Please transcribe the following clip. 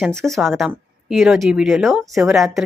కి స్వాగతం. ఈరోజు ఈ వీడియోలో శివరాత్రి.